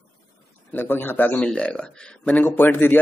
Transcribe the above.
लगभग यहाँ पे आगे मिल जाएगा। मैंने इनको पॉइंट दे दिया।